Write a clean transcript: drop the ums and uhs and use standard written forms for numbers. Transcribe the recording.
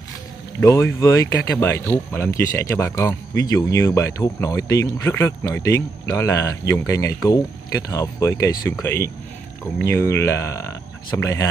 Đối với các cái bài thuốc mà Lâm chia sẻ cho bà con, ví dụ như bài thuốc nổi tiếng, rất rất nổi tiếng, đó là dùng cây ngải cứu kết hợp với cây xương khỉ cũng như là sâm đại hà.